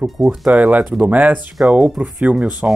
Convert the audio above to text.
Pro curta Eletrodoméstica ou pro filme O Som